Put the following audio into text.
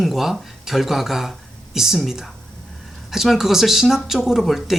과 결과가 있습니다. 하지만 그것을 신학적으로 볼 때